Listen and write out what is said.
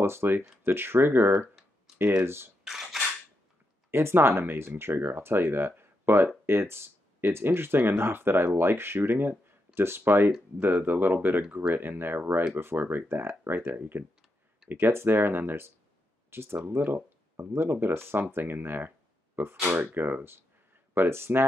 Flawlessly. The trigger is, it's not an amazing trigger, I'll tell you that, but it's interesting enough that I like shooting it, despite the little bit of grit in there right before it breaks. That right there, it gets there, and then there's just a little bit of something in there before it goes. But it snaps.